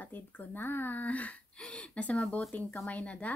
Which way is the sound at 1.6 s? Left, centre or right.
Left.